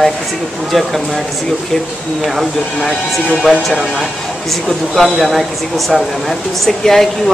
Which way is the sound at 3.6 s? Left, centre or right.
Centre.